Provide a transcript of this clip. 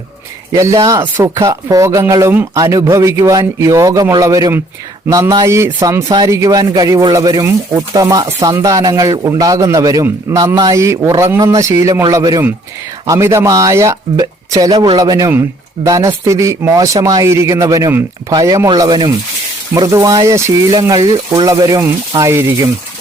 എല്ലാ സുഖഭോഗങ്ങളും അനുഭവിക്കുവാൻ യോഗമുള്ളവരും നന്നായി സംസാരിക്കുവാൻ കഴിവുള്ളവരും ഉത്തമ സന്താനങ്ങൾ ഉണ്ടാകുന്നവരും നന്നായി ഉറങ്ങുന്ന ശീലമുള്ളവരും അമിതമായ ചെലവുള്ളവനും ധനസ്ഥിതി മോശമായിരിക്കുന്നവനും ഭയമുള്ളവനും മൃദുവായ ശീലങ്ങൾ ഉള്ളവരും ആയിരിക്കും.